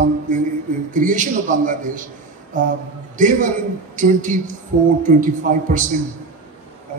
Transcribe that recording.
Creation of Bangladesh, they were in 24, 25%.